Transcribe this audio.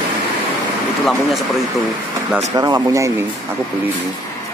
Itu lampunya seperti itu. Nah sekarang lampunya ini aku beli ini.